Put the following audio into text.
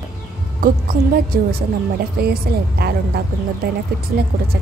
Cucumber juice നമ്മുടെ ഫേസിലിട്ടാൽ ഉണ്ടാക്കുന്ന ബെനിഫിറ്റ്സിനെ കുറിച്ചൊക്കെ.